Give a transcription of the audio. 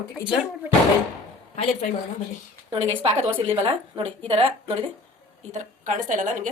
ಇದನ್ನ oil fry ಮಾಡೋಣ ಬನ್ನಿ. ನೋಡಿ ಗೈಸ್, ಪಾಕ ತೋರಿಸಿರ್ಲಿಲ್ವಲ್ಲ? ನೋಡಿ, ಈ ಥರ ನೋಡಿ, ಈ ಥರ ಕಾಣಿಸ್ತಾ ಇಲ್ಲಲ್ಲ ನಿಮಗೆ?